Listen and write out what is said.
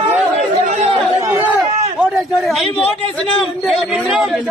మేము ఓటేసినాం, గెలిపించినాం.